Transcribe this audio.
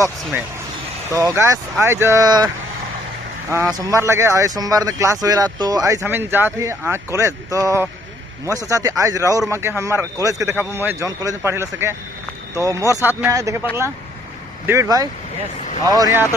में। तो गाइस आज सोमवार लगे, आज सोमवार में क्लास होएला, तो आज हमें जात ही आज कॉलेज। तो मैं सोचा थी आज राउर माँ के हमार कॉलेज के देखाबो, मैं जौन कॉलेज में पढ़े सके। तो मोर साथ में आए देखे पड़ला डेविड भाई। और यहाँ तो।